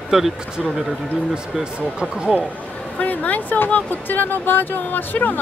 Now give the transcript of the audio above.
ったりくつろげるリビングスペースを確保。これ内装はこちらのバージョンは白。